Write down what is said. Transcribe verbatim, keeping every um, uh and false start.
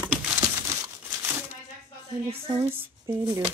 Eles são espelho.